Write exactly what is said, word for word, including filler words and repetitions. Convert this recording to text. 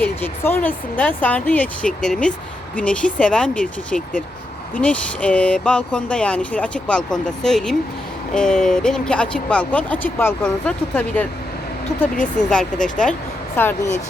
Gelecek. Sonrasında sardunya çiçeklerimiz güneşi seven bir çiçektir. Güneş e, balkonda, yani şöyle açık balkonda söyleyeyim. E, benimki açık balkon. Açık balkonunuza tutabilir, tutabilirsiniz arkadaşlar sardunya.